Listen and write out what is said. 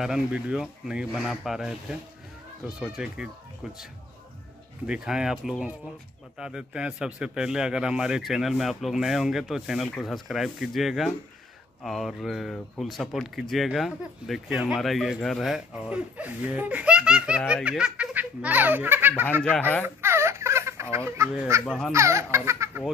कारण वीडियो नहीं बना पा रहे थे, तो सोचे कि कुछ दिखाएं आप लोगों को। बता देते हैं सबसे पहले, अगर हमारे चैनल में आप लोग नए होंगे तो चैनल को सब्सक्राइब कीजिएगा और फुल सपोर्ट कीजिएगा। देखिए हमारा ये घर है और ये दिख रहा है, ये मेरा ये भांजा है और ये बहन है और वो।